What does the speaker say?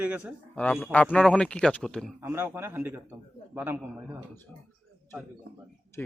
গেছে। আর আপনারা ওখানে কি কাজ করতেন? আমরা ওখানে হান্ডি কাটতাম, বাদাম কোম্পানিতে কাজ করতাম। ঠিক।